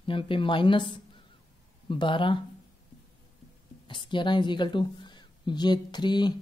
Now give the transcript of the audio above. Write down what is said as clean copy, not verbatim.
यहाँ पे -12 S11 is equal to ये 3।